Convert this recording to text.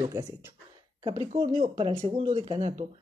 Lo que has hecho. Capricornio, para el segundo decanato,